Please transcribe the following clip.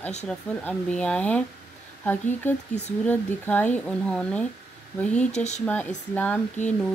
अशरफुल अंबिया हैं। हकीकत की सूरत दिखाई उन्होंने, वही चश्मा इस्लाम के नूर।